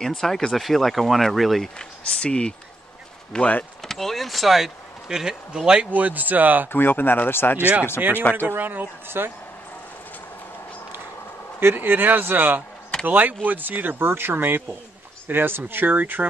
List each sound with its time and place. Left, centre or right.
0.0 s speech: centre
1.8 s speech: centre
3.8 s speech: centre
5.9 s speech: right
6.7 s speech: left
8.2 s speech: left
8.5 s speech: right
11.6 s speech: right